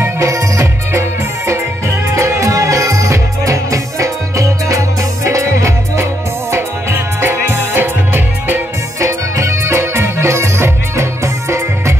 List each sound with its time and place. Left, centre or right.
0.2 s music: right
2.1 s music: right
6.5 s music: right
9.0 s music: right